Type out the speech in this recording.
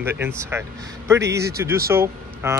The inside. Pretty easy to do so.